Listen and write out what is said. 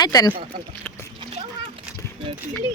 ಆಯ್ತಾನೆ.